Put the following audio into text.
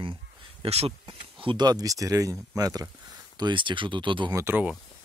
Якщо худа, 200 гривень метра. То есть, якщо тут двохметрова.